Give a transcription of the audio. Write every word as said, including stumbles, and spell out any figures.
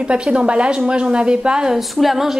Du papier d'emballage, moi j'en avais pas sous la main.